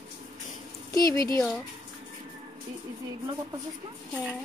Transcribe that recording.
কি ভিডিও? এই যে এগুলো করতেছিস না? হ্যাঁ।